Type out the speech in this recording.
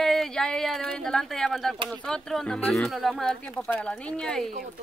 Ya ella de hoy en adelante ya va a andar con nosotros, nada más solo le vamos a dar tiempo para la niña y...